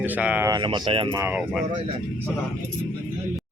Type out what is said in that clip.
Sa namatayan, mga kauban.